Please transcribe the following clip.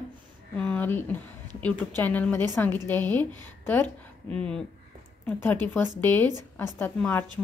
YouTube चॅनलमध्ये सांगितले आहे. तर 31 डेज असतात मार्च.